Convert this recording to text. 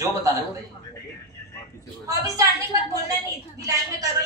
जो बताना बताइए। हॉबीज जानने के बाद बोलना नहीं, भिलाई में करो।